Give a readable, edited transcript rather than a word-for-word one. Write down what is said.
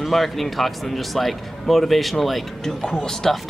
Marketing talks than just like motivational, like do cool stuff.